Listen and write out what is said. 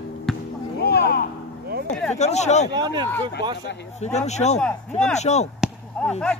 Fica no chão. Fica no chão. Fica no chão. Isso.